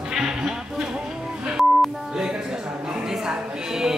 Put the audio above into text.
Dia sakit.